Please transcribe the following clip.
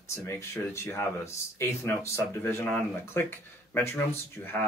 To make sure that you have a eighth note subdivision on the click metronome so that you have.